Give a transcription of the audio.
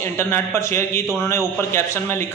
Internet पर share की तो उन्होंने ऊपर कैप्शन में लिखा।